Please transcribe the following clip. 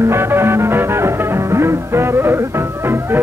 You said it.